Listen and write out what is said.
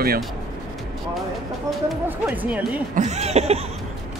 Caminhão. Olha, tá faltando algumas coisinhas ali.